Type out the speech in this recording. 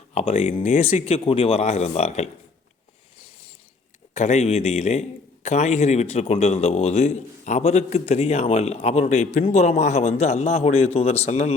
அவரை நேசிக்கக்கூடியவராக இருந்தார்கள். கடை வீதியிலே காய்கறி விற்று கொண்டிருந்த போது அவருக்கு தெரியாமல் அவருடைய பின்புறமாக வந்து அல்லாஹுடைய தூதர் ஸல்லல்லாஹு